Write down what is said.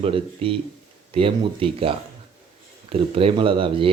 பயன்படுத்தி தேமுதிக திரு பிரேமலதா விஜய்.